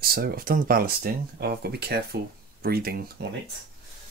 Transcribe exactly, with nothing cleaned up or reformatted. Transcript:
So I've done the ballasting. Oh, I've got to be careful breathing on it.